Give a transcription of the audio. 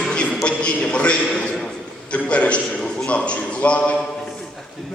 Падінням рейтингу теперішньої виконавчої влади.